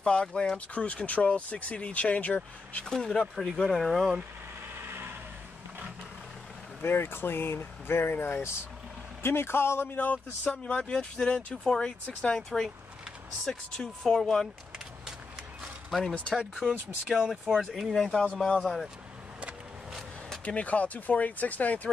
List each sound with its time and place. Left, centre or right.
0.0 s speech: centre
2.8 s speech: centre
4.8 s vehicle: right
6.8 s speech: left
9.9 s speech: left
10.5 s speech: left
15.9 s speech: centre
20.4 s speech: left